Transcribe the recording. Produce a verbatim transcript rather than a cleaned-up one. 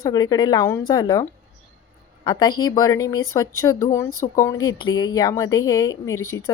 सगळीकडे लावून झालं. आता ही बरणी मी स्वच्छ धुवून सुकवून घेतली. यामध्ये हे मिरचीचं.